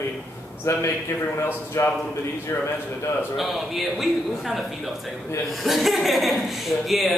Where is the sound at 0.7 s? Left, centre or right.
Left.